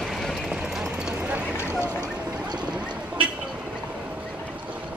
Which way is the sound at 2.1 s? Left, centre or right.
Right.